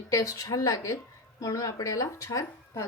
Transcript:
Taste छान लागेल, म्हणून आपण याला छान.